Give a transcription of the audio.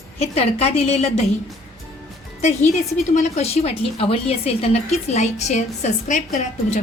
हे तडका दिलेलं दही. तर ही रेसिपी तुम्हाला कशी वाटली? आवडली असेल तर नक्कीच like, share, subscribe करा. तुमच्या.